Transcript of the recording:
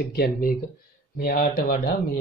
එක කියන්නේ මේක. මෙයාට වඩා මේ.